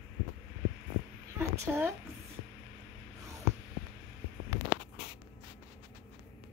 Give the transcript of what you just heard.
Hi, Tux.